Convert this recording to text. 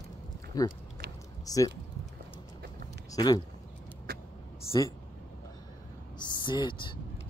Come here. Sit. Sit in. Sit. Sit.